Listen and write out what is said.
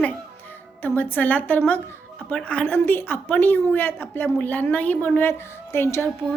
नाही. तर मग चला तर मग आपण आनंदी आपणही होऊयात, आपल्या मुलांनाही बनवूयात, त्यांच्यावर पूर्ण.